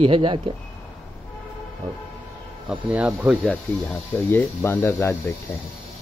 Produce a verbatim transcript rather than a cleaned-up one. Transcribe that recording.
है जाके और अपने आप घुस जाती है यहाँ से। और ये बांदर राज बैठे हैं।